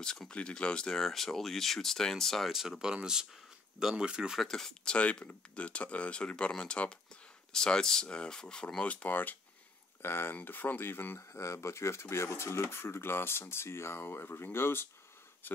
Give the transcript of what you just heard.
It's completely closed there, so all the heat should stay inside. So the bottom is done with the reflective tape, so the bottom and top, the sides for the most part, and the front even, but you have to be able to look through the glass and see how everything goes. So.